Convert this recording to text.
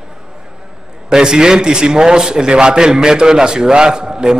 Presidente, hicimos el debate del metro de la ciudad, le